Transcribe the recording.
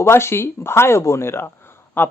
প্রবাসী ভাই ও বোনেরা।